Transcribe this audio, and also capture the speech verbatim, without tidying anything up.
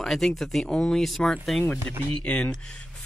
I think that the only smart thing would be in